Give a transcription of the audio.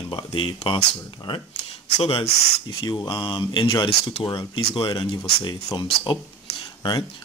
Back the password. Alright, so guys, if you enjoy this tutorial, please go ahead and give us a thumbs up. Alright.